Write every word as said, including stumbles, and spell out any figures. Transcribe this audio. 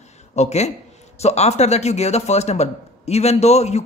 Okay, so after that you gave the first number, even though you